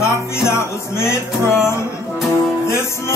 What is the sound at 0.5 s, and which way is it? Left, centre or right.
Music, left.